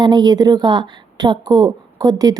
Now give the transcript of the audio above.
తన ఎదురుగా ట్రక్కు కొద్ది.